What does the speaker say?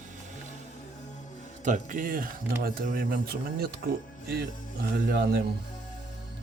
Так, і давайте виймемо цю монетку і глянемо.